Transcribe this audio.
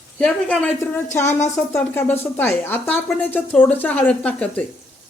हे बघा मैत्रिणी, छान असा तडका बसत आहे. आता आपण याच्यात थोडंसं हळद टाकत आहे.